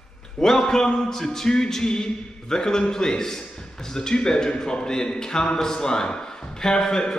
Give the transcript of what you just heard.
Welcome to 2G Vickerland Place. This is a two-bedroom property in Cambuslang. Perfect for